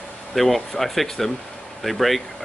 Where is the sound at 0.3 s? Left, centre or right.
Centre.